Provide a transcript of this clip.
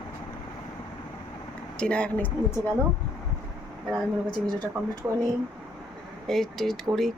টিনা এখন নিচে গেল, এবার আমি মনে করছি ভিডিওটা কমপ্লিট করে নিই, এডিট টেডিট করি।